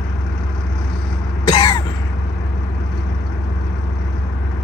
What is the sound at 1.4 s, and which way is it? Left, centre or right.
Cough, centre.